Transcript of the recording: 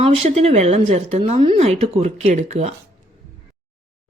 ആവശ്യത്തിന് വെള്ളം ചേർത്ത് നന്നായിട്ട് കുറുക്കിയെടുക്കുക.